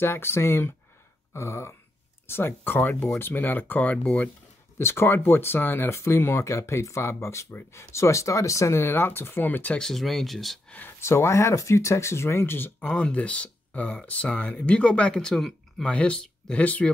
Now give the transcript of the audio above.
Exact same, it's like cardboard. It's made out of cardboard. This cardboard sign at a flea market, I paid $5 for it. So I started sending it out to former Texas Rangers. So I had a few Texas Rangers on this sign. If you go back into the history of